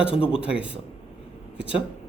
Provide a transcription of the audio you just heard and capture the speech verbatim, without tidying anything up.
전도 못하겠어. 그쵸?